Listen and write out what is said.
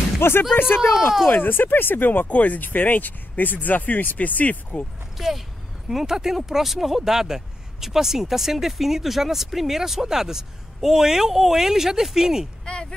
Você percebeu uma coisa? Você percebeu uma coisa diferente nesse desafio em específico? O quê? Não tá tendo próxima rodada. Tipo assim, tá sendo definido já nas primeiras rodadas. Ou eu ou ele já define. É verdade.